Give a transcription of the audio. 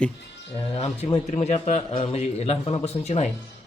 आमची मैत्री म्हणजे आता म्हणजे लहानपणापासूनची नाही.